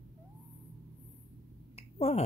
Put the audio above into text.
What?